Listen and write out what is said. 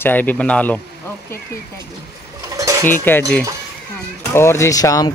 चाय भी बना लो। ओके, ठीक है जी। ठीक है जी। हाँ जी। और जी शाम।